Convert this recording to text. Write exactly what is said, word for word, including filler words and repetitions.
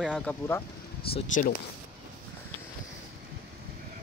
यहाँ का पूरा। सो चलो।